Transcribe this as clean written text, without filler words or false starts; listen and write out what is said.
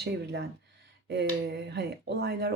Çevrilen hani olaylar.